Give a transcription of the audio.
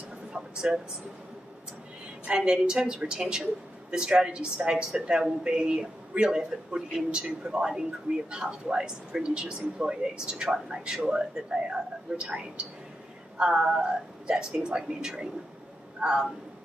Of the public service. And then in terms of retention, the strategy states that there will be real effort put into providing career pathways for Indigenous employees to try to make sure that they are retained. That's things like mentoring,